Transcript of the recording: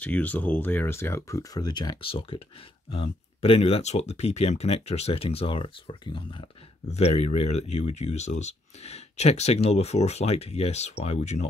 To use the hole there as the output for the jack socket. But anyway, that's what the PPM connector settings are. It's working on that. Very rare that you would use those. Check signal before flight. Yes, why would you not